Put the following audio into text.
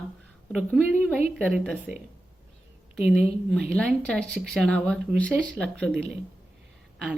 रुक्मिणीबाई करीत असे. तिने महिलांच्या शिक्षणावर विशेष लक्ष दिले. आणि.